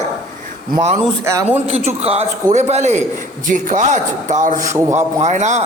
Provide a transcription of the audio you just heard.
মানুষ এমন কিছু কাজ করে ফেলে যে কাজ তার শোভা পায় না।